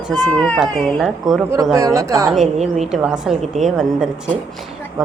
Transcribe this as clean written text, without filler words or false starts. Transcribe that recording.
பர்ச்சேசிங்கும் பார்த்தீங்கன்னா கூரைப்பூ தாங்க. காலையிலேயே வீட்டு வாசல்கிட்டேயே வந்துருச்சு.